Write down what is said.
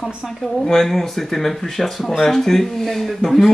35 euros. Ouais, nous c'était même plus cher ce qu'on a acheté. Donc nous